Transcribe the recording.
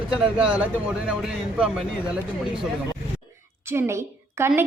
பிரச்சனை இருக்கா, அது எல்லாத்தையும் உடனே உடனே இன்ஃபார்ம் பண்ணி இது எல்லாத்தையும் முடிக்க சொல்லுங்க. சென்னை கண்ணகி.